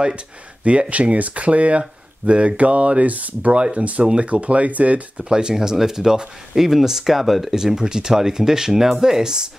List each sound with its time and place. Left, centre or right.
0.7 s speech: right
3.5 s speech: right
5.2 s speech: centre
7.5 s speech: centre